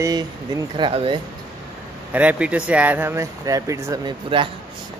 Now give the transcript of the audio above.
दिन खराब है। रैपिडो से आया था मैं, रैपिडो में पूरा।